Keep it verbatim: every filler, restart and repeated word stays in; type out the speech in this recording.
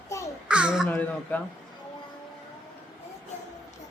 പറഞ്ഞാൽ നോക്കാം.